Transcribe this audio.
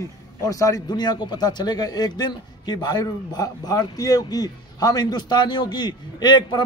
और सारी दुनिया को पता चलेगा एक दिन कि भारतीयों की, हम हिंदुस्तानियों की एक।